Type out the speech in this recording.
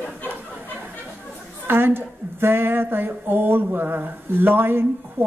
And there they all were, lying quiet.